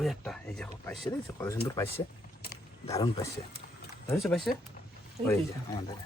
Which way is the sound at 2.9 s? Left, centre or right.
Centre.